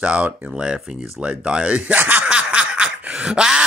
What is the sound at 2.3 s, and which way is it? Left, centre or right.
Snicker, centre.